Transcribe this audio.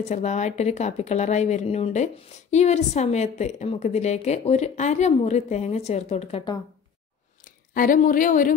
ചെറുതായിട്ടൊരു കാപ്പി കളറായി വരുന്നുണ്ട്. ഈ ഒരു സമയത്ത് നമുക്കിതിലേക്ക് ഒരു അരമുറി തേങ്ങ ചേർത്ത് കൊടുക്കാം കേട്ടോ. അരമുറിയോ ഒരു